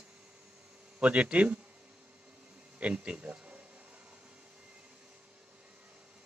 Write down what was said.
positive integer.